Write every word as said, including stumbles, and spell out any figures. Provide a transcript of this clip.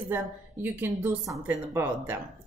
Then you can do something about them.